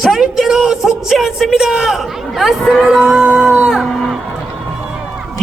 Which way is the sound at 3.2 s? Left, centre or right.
Centre.